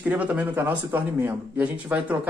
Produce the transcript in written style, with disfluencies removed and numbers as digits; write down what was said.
Inscreva também no canal, se torne membro. E a gente vai trocar.